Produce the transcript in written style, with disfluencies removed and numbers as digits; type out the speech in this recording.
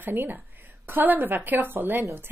חנינא. כל המבקר חולה.